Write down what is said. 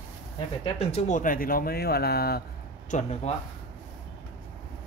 Em phải test từng chiếc một này thì nó mới gọi là chuẩn được các bạn.